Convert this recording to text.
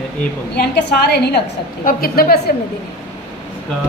ए positive. यानी कि सारे नहीं लग सकते। अब कितने पैसे हमने देने? इसका।